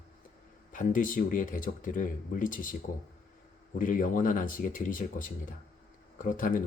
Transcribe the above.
반드시 우리의 대적들을 물리치시고 우리를 영원한 안식에 들이실 것입니다. 그렇다면